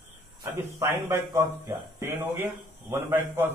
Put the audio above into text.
अभी sign by cos क्या, ten हो गया, 1 बाय कॉस।